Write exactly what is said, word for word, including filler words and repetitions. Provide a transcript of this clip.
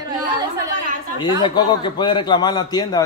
Y dice Coco que puede reclamar en la tienda.